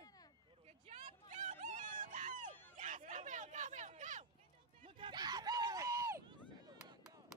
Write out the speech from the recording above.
Good job. Go, Bill! Go! Yes, go, Bill! Go, Bill! Go! Look out Go, Bailey!